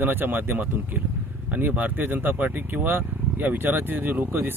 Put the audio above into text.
माध्यमातून केलं आणि भारतीय जनता पार्टी किंवा या विचाराचे जे लोक जे.